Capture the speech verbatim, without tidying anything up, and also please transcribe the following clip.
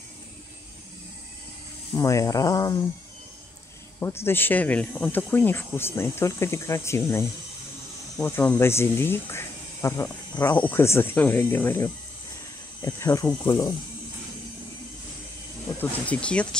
Майоран. Вот это щавель. Он такой невкусный, только декоративный. Вот вам базилик. Раука, я говорю. Это руккола. Вот тут этикетки.